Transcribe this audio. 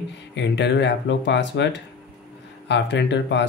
Enter your AppLock password. After enter password,